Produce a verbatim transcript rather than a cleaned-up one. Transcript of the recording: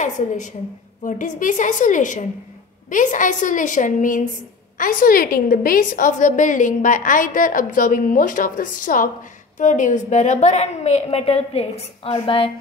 Isolation. What is base isolation? Base isolation means isolating the base of the building by either absorbing most of the shock produced by rubber and metal plates or by